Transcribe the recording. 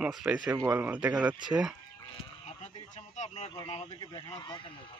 মাছ পাইছে, বোয়াল মাছ দেখা যাচ্ছে। আপনাদের ইচ্ছা মতো আপনারা করেন, আমাদেরকে দেখানোর দরকার নেই।